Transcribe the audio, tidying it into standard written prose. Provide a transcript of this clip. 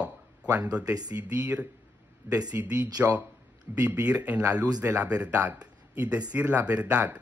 Cuando decidí yo vivir en la luz de la verdad y decir la verdad.